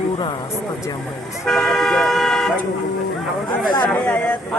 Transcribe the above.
পুরা রাস্তা জ্যাম হয়ে গেছে। প্রচুর।